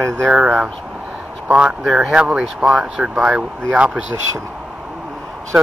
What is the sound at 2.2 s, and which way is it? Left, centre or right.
A man's voice, centre.